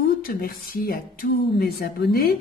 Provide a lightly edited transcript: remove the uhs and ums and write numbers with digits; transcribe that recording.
Merci à tous mes abonnés.